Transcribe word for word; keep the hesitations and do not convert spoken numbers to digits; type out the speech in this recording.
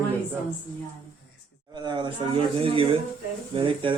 İnsansın yani. Evet arkadaşlar, gördüğünüz gibi böreklerimiz.